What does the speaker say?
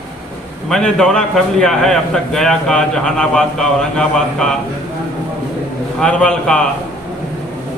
मैंने दौरा कर लिया है अब तक गया का, जहानाबाद का, औरंगाबाद का, अरवल का।